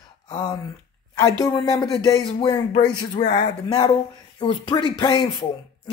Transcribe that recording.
I do remember the days of wearing braces where I had the metal. It was pretty painful.